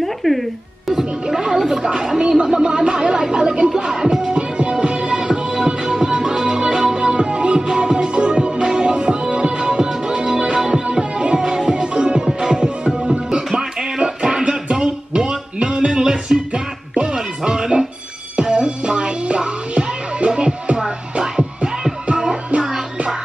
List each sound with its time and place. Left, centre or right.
0.0 s speech: centre
0.9 s speech: centre
2.6 s a sound: right
3.7 s music: right
12.2 s music: right
16.0 s music: right